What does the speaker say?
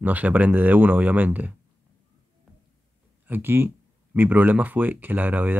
No se prende de una, obviamente. Aquí mi problema fue que la gravedad.